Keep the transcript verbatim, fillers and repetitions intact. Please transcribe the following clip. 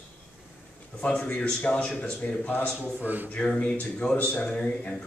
The Fund for Leaders Scholarship has made it possible for Jeremy to go to seminary and